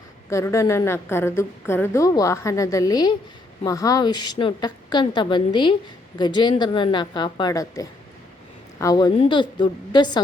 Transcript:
ಗರುಡನನ್ನು ಕರೆದು ಕರೆದು ವಾಹನದಲ್ಲಿ ಮಹಾವಿಷ್ಣು ಟಕ್ಕಂತ ಬಂದು ಗಜೇಂದ್ರನನ್ನು ಕಾಪಾಡತ್ತೆ. ಆ ಒಂದು ದೊಡ್ಡ.